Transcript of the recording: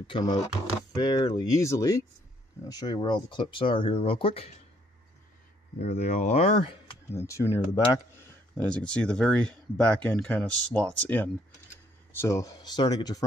Come out fairly easily. I'll show you where all the clips are here real quick. There they all are, and then two near the back. And as you can see, the very back end kind of slots in. So starting at your front.